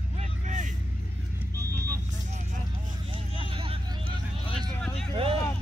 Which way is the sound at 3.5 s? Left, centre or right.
Right.